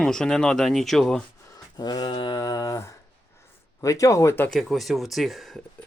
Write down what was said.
Що не треба нічого витягувати, так як ось у цих.